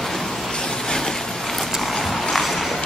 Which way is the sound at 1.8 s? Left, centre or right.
Centre.